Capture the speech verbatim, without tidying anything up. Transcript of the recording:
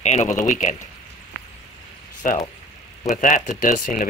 And over the weekend. So, with that, it does seem to be.